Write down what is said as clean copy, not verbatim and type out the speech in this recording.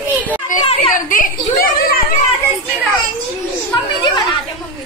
कर दी। मम्मी जी बनाते, मम्मी।